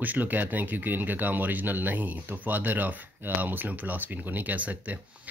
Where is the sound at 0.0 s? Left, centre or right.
Right.